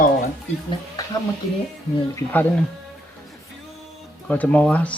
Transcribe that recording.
ต่อกันอีกนะครับเมื่อกี้นี้มีผิดพลาดนิดนึง ก็จะมาว่า